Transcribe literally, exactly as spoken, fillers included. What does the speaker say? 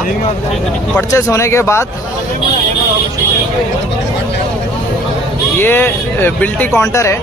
Purchase होने के बाद ये बिल्टी काउंटर है।